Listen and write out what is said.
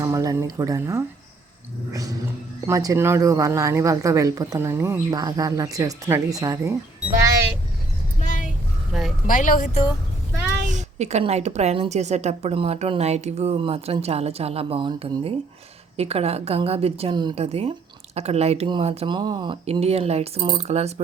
సామాన్లన్నీ కూడా. మా చిన్నోడు వాళ్ళ నాని వాళ్ళతో వెళ్ళిపోతానని బాగా అల్లరి చేస్తున్నాడు ఈసారి. Bye bye bye Lohithu. ఇక్కడ నైట్ ప్రయాణం చేసేటప్పుడు మాత్రం నైట్ వ్యూ మాత్రం చాలా చాలా బాగుంటుంది. ఇక్కడ గంగా బ్రిడ్జ్ అని ఉంటుంది. అక్కడ లైటింగ్ మాత్రము Indian lights 3 colours.